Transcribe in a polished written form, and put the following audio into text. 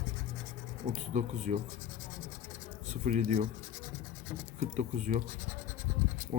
39 yok. 07 yok. 49 yok.